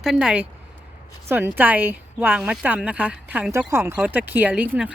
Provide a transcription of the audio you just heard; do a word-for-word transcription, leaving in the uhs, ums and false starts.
ท่านใด สนใจวางมัดจำนะคะ ทางเจ้าของเขาจะเคลียร์ลิงก์นะคะ